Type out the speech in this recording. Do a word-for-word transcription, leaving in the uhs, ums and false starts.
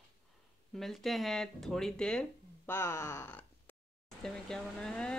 मिलते हैं थोड़ी देर बाद। नाश्ते में क्या बना है?